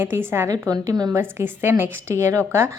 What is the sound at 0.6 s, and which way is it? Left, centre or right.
Speech, right.